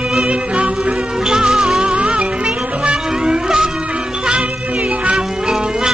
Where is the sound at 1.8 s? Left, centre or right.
Right.